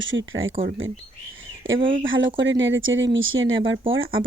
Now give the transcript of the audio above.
অবশ্যই ট্রাই করবেন। এভাবে ভালো করে নেড়েচেড়ে মিশিয়ে নেবার পর আবার।